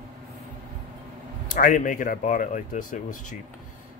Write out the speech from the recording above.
I didn't make it, I bought it like this. It was cheap.